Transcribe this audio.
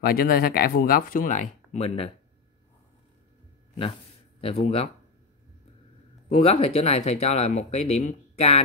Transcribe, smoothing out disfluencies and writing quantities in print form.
Và chúng ta sẽ kẻ vuông góc xuống lại mình rồi. Nè, thầy vuông góc. Vuông góc thì chỗ này thầy cho là một cái điểm K.